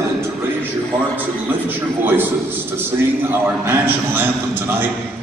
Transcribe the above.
To raise your hearts and lift your voices to sing our national anthem tonight.